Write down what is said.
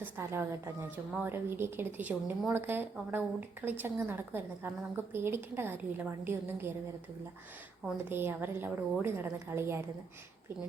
സ്ഥലമാണ് കേട്ടോ. ഞാൻ ചുമ്മാ ഓരോ വീഡിയോ ഒക്കെ എടുത്ത് ഉണ്ണിമോളൊക്കെ അവിടെ ഓടിക്കളിച്ചങ്ങ് നടക്കുമായിരുന്നു. കാരണം നമുക്ക് പേടിക്കേണ്ട കാര്യമില്ല, വണ്ടിയൊന്നും കയറി വരത്തുമില്ല. അതുകൊണ്ട് ദേ അവരെല്ലാം അവിടെ ഓടി നടന്ന് കളിയായിരുന്നു. പിന്നെ.